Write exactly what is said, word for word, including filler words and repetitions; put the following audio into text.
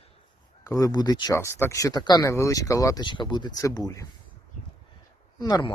Коли буде час. Так що така невеличка латочка буде цибулі. Нормально.